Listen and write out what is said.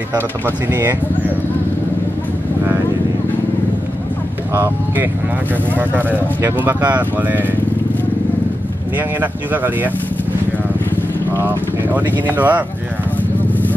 Ditaruh tempat sini ya. Nah, ini. Oke. Sama jagung bakar ya. Jagung bakar boleh. Ini yang enak juga kali ya. Iya. Oke. Oh, diginin doang. Iya.